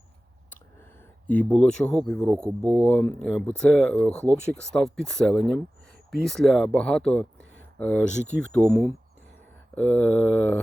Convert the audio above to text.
І було чого півроку, бо це хлопчик став підселенням після багато життів тому.